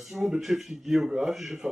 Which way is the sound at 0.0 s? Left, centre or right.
Centre.